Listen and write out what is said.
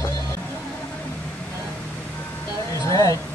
Here's red.